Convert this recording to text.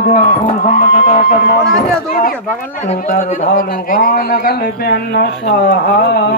स्वाहा।